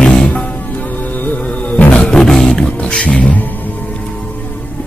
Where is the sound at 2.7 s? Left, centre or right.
Left.